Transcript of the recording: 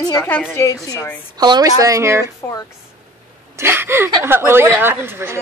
And here comes Jade. How long are we staying here? With forks. Oh yeah.